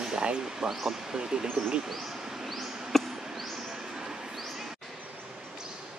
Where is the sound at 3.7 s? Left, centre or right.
Centre.